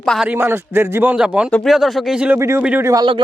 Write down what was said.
পাহাড়ি মানুষদের জীবনযাপন। তো প্রিয় দর্শক, এই ছিল ভিডিও। ভিডিওটি ভালো লাগলে।